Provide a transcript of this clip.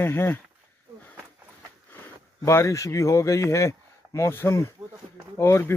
हैं। बारिश भी हो गई है, मौसम और भी।